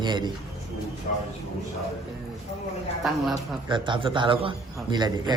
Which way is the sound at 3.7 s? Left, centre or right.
Centre.